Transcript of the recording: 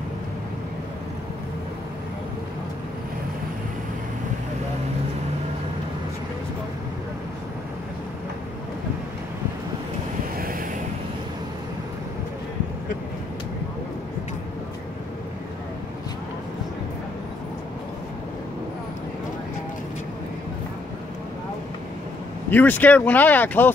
You were scared when I got close.